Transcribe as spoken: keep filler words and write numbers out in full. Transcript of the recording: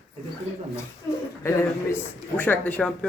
Hedefimiz Uşak'ta şampiyon.